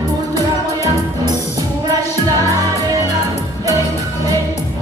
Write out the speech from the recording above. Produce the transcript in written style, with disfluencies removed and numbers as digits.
Kultura moja, która sila. Ej, ej.